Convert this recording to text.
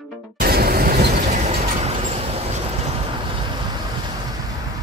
(no speech)